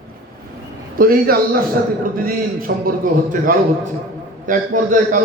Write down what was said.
তো এই যে আল্লাহর সাথে প্রতিদিন সম্পর্ক হচ্ছে, গাঢ় হচ্ছে, এক পর্যায়ে কারো।